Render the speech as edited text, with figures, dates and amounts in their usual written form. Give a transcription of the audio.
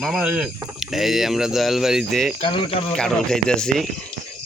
এই যে আমরা দয়াল বাড়িতে কাঁঠাল খাইতেছি।